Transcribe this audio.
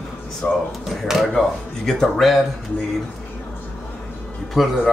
So here I go. You get the red lead, you put it